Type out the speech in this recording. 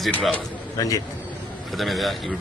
రావాలి. రంజిత్. అర్థమైందా? ఇప్పుడు.